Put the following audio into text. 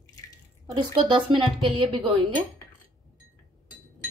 और इसको 10 मिनट के लिए भिगोएंगे।